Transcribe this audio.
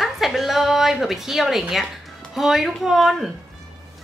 ใส่ไปเลยเผื่อไปเที่ยวอะไรอย่างเงี้ยเฮ้ยทุกคน